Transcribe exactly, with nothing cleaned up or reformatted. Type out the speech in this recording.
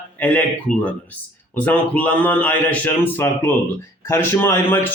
Elek kullanırız. O zaman kullanılan ayraçlarımız farklı oldu. Karışımı ayırmak için